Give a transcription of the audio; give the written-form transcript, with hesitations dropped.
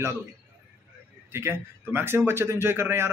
हिला दोगे, ठीक है। तो मैक्सिमम बच्चे तो एंजॉय कर रहे हैं यार।